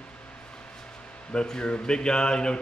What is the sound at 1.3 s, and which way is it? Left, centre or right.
Speech, left.